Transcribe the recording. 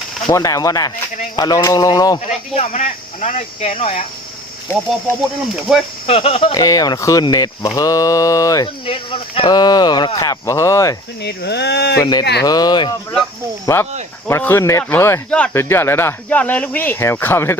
หมดนะ หมดนะ เอาลง ลง ลง ลง อะไรที่ยอมมันนะ อันนั้นน่ะแก่หน่อยอะ ปอ ปอ ปอ หมดได้ลำเดียวเว้ย เอ๊ะ มันขึ้นเน็ตบ่เฮ้ย ขึ้นเน็ตมัน เออ มันขับบ่เฮ้ย ขึ้นเน็ตเฮ้ย ขึ้นเน็ตบ่เฮ้ย มันล็อกบุ่ม วับ มันขึ้นเน็ตบ่เฮ้ย สุดยอด สุดยอดเลยนะ สุดยอดเลยลูกพี่ แหมคำนี่